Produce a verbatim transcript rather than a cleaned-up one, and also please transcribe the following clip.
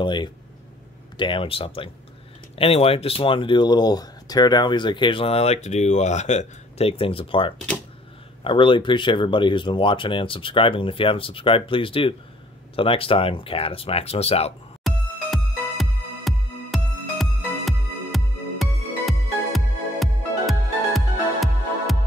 Really damage something. Anyway, just wanted to do a little tear down because occasionally I like to do uh, take things apart. I really appreciate everybody who's been watching and subscribing. And if you haven't subscribed, please do. Till next time, Catus Maximus out.